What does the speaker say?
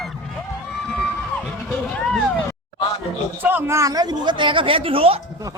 สองงานแล้วอยู่ภูกระแตก็แพ้จุดโทษ